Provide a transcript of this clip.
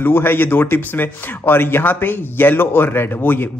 Blue है ये दो टिप्स में, और यहाँ पे येलो और रेड, वो ये।